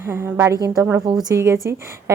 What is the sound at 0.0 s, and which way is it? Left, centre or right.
Speech, right.